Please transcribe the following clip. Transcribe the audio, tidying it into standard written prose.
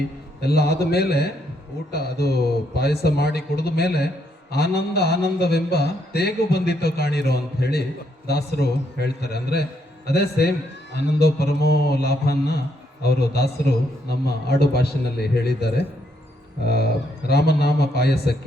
ಎಲ್ಲ ಆದ ಮೇಲೆ ಊಟ ಅದು ಪಾಯಸ ಮಾಡಿ ಕುಡಿದ ಮೇಲೆ ಆನಂದ ಆನಂದವೆಂಬ ತೇಗು ಬಂದಿತ್ತು ಕಾಣಿರೋ ಅಂತ ಹೇಳಿ ದಾಸರು ಹೇಳ್ತಾರೆ. ಅಂದ್ರೆ ಅದೇ ಸೇಮ್ ಆನಂದೋ ಪರಮೋ ಲಾಭನ್ನ ಅವರು ದಾಸರು ನಮ್ಮ ಆಡು ಭಾಷೆನಲ್ಲಿ ಹೇಳಿದ್ದಾರೆ. ರಾಮನಾಮ ಪಾಯಸಕ್ಕೆ.